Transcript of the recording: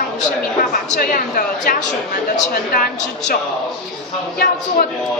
吴世明爸爸这样的家属们的承担之重，要做。